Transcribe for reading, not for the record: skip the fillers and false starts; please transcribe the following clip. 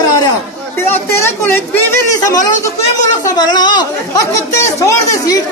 آ رہیا۔ تے او تیرے کول اک بیوی نہیں سنبھالنا، توں کوئی ملک سنبھالنا؟ آ کتے، چھوڑ دے سیٹ۔